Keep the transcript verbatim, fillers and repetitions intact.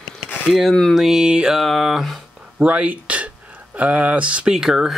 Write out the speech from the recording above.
In the uh, right uh, speaker.